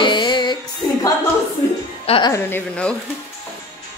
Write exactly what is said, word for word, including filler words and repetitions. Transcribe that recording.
Six. God knows. I, I don't even know.